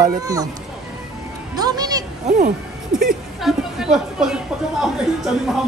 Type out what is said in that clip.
Wallet mo. Dominic! Ano? Pagkatawag kayo, sabi mama.